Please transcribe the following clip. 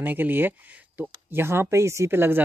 के लिए, तो यहाँ पे इसी पे लग जाता।